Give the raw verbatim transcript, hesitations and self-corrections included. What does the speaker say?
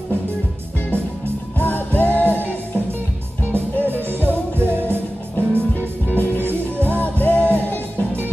Hot mess, and it's so good. She's a hot mess.